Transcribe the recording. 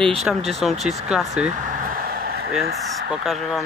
Iść tam, gdzie są ci z klasy, więc pokażę wam.